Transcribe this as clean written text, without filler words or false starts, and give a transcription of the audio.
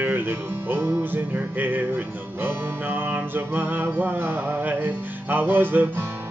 Little bows in her hair, in the loving arms of my wife. I was the.